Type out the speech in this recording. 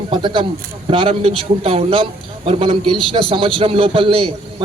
పథకం ప్రారంభించుకుంటా ఉన్నాం. మరి మనం గెలిచిన సంవత్సరం లోపలనే.